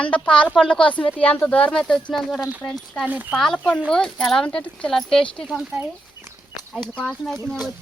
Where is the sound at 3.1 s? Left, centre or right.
Right.